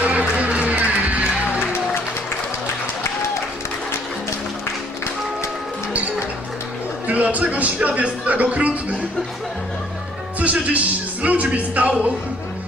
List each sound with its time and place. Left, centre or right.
0.0 s music: right
7.1 s speech: right
10.4 s speech: right